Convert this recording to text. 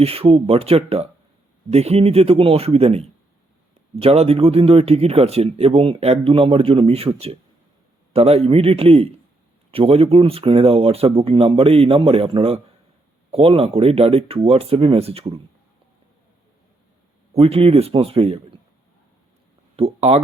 Show birth চার্টটা দেখিয়ে নিতে তো কোনো অসুবিধা নেই। যারা দীর্ঘদিন ধরে টিকিট কাটছেন এবং 1-2 নাম্বারের জন্য মিস হচ্ছে, তারা ইমিডিয়েটলি যোগাযোগ করুন স্ক্রিনে দেওয়া হোয়াটসঅ্যাপ বুকিং নাম্বারে। এই নাম্বারে আপনারা কল না করে ডাইরেক্ট হোয়াটসঅ্যাপে মেসেজ করুন, কুইকলি রেসপন্স পেয়ে যাবেন। তো।